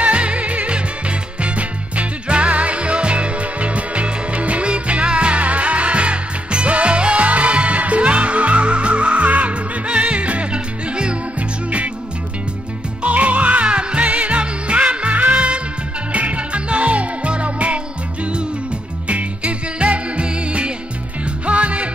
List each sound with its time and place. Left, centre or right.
0.0 s music: right
13.0 s music: right